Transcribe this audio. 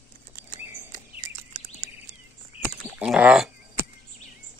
Ah.